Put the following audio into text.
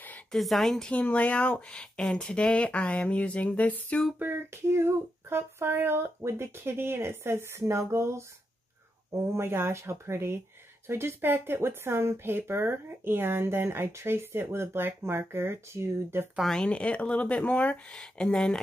Design team layout, and today I am using this super cute cut file with the kitty, and it says Snuggles. Oh my gosh, how pretty. So I just backed it with some paper, and then I traced it with a black marker to define it a little bit more, and then I